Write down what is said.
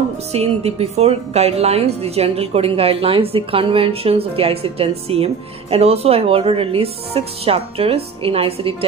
Seen the before guidelines, the general coding guidelines, the conventions of the ICD-10-CM, and also I have already released 6 chapters in ICD-10.